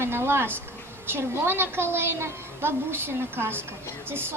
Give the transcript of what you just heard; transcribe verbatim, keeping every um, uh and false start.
Ласка, червона калина, бабусина казка. Це.